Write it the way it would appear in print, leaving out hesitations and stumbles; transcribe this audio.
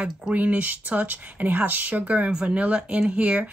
Greenish touch, and it has sugar and vanilla in here.